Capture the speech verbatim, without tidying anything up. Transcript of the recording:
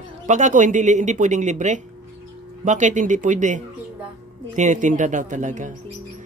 Pag ako, hindi, li- hindi pwedeng libre. Bakit hindi pwede? Tinda. Tinitinda daw talaga.